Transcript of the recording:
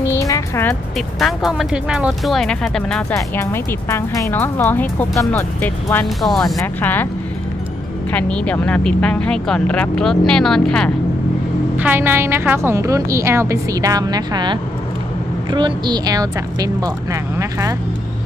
นี้นะคะ ติดตั้งกล้องบันทึกหน้ารถด้วยนะคะ แต่มะนาวจะยังไม่ติดตั้งให้เนาะรอให้ครบกำหนด 7 วันก่อนนะคะ คันนี้เดี๋ยวมะนาวติดตั้งให้ก่อนรับรถแน่นอนค่ะ ภายในนะคะของรุ่น EL เป็นสีดำนะคะ รุ่น EL จะเป็นเบาะหนังนะคะ